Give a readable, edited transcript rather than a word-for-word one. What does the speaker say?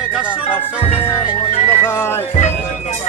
合唱でお待ちください。